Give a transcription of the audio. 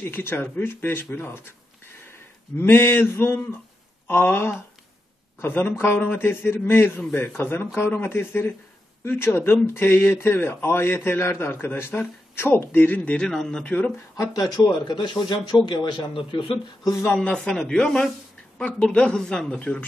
2 çarpı 3 5 bölü 6. Mezun A kazanım kavrama testleri, mezun B kazanım kavrama testleri. 3 adım TYT ve AYT'lerde arkadaşlar çok derin derin anlatıyorum. Hatta çoğu arkadaş hocam çok yavaş anlatıyorsun, hızlı anlatsana diyor ama bak burada hızlı anlatıyorum.